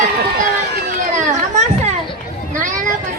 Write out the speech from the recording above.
புக்கை வாங்கிக்கிறீங்களா? ஆமா சார். நான் என்ன?